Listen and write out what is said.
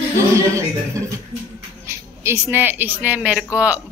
इसने मेरे को।